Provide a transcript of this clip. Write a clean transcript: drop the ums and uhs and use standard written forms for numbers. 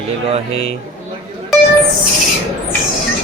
आलेलो आहे.